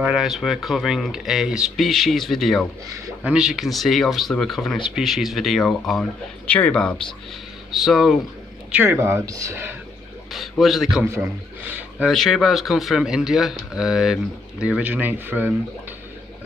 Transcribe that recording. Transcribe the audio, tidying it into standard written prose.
Paradise, we're covering a species video, and as you can see, obviously we're covering a species video on cherry barbs. So, cherry barbs, where do they come from? Cherry barbs come from India. They originate from